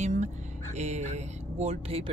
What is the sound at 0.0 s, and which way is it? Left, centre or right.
Music, right.